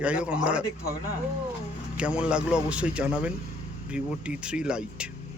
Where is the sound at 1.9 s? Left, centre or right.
Centre.